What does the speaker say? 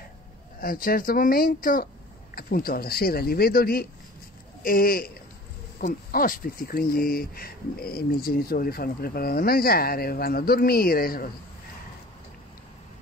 A un certo momento, appunto alla sera li vedo lì e con ospiti, quindi i miei genitori fanno preparare da mangiare, vanno a dormire.